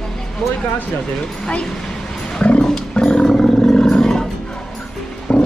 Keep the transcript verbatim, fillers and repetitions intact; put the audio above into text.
もう一回足出せる？はい。